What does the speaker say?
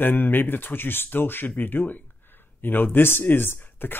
Then maybe that's what you still should be doing. This is the